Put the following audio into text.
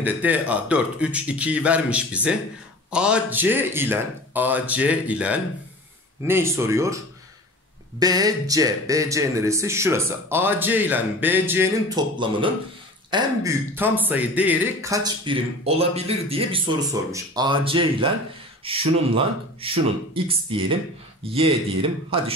De DA 4, 3, 2'yi vermiş bize. AC ile neyi soruyor? BC. BC neresi? Şurası. AC ile BC'nin toplamının en büyük tam sayı değeri kaç birim olabilir diye bir soru sormuş. AC ile şununla şunun x diyelim, y diyelim. Hadi.